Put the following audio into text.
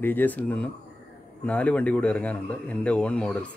DJസിൽ നിന്നും 4 വണ്ടി കൂടെ ഇറങ്ങാനുണ്ട്, എന്റെ ഓൺ മോഡൽസ്.